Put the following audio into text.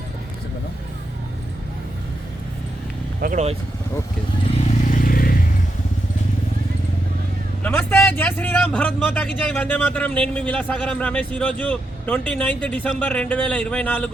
పకడో. Okay. నమస్తే, జై శ్రీరామ్, భరత్ మాతాకి జై, వందే మాతరం. నేను మీ విలాసాగరం రమేష్. ఈరోజు 29 డిసెంబర్ 2024.